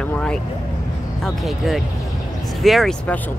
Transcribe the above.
Right. Okay, good. It's very special.